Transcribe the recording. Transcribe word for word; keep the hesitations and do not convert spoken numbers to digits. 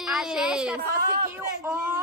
A Jéssica conseguiu.